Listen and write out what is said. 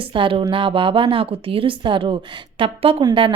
నా బాబా నాకు తీరుస్తారు తప్పకుండా.